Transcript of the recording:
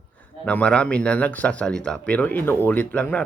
Na marami na nagsasalita pero inuulit lang natin.